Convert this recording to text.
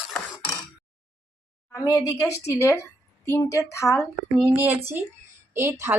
আমি এদিকে স্টিলের তিনটে থাল নিয়ে নিয়েছি। এই থাল।